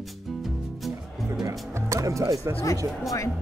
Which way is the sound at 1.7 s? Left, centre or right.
Right.